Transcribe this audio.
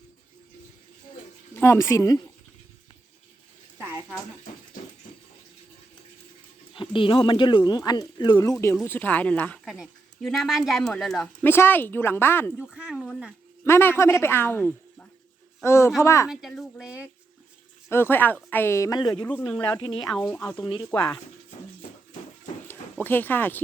ออมสิน สายเขาเนาะ ดีเนาะ มันจะเหลืองอันเหลือลูกเดียวลูกสุดท้ายนั่นละ ค่ะเนี่ย อยู่หน้าบ้านยายหมดแล้วเหรอ ไม่ใช่ อยู่หลังบ้าน อยู่ข้างนู้นน่ะ ไม่ ค่อยไม่ได้ไปเอา เออ เพราะว่า มันจะลูกเล็ก เออ ค่อยเอา ไอ้มันเหลืออยู่ลูกนึงแล้ว ทีนี้เอาตรงนี้ดีกว่า โอเคค่ะ